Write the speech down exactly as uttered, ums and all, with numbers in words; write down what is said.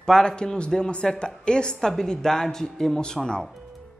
para que nos dê uma certa estabilidade emocional.